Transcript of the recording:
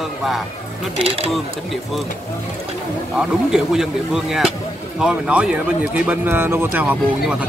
Và nó địa phương, tính địa phương. Đó, đúng kiểu của dân địa phương nha. Thôi mình nói vậy bên nhiều khi bên Novotel họ buồn, nhưng mà thật.